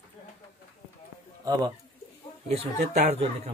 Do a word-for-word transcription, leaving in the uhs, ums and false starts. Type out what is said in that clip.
अब यसमा चाहिँ तार जोड्ने काम।